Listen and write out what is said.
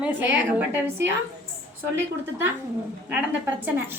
ஏகப்பட்ட விஷயம் சொல்லி கொடுத்து தான் நடந்த பிரச்சனை.